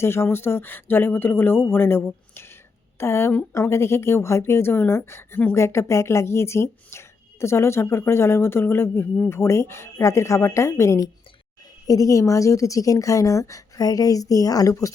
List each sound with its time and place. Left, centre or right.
0.0 s speech: left
2.3 s a sound: left
3.0 s speech: left
11.9 s a woman's voice: left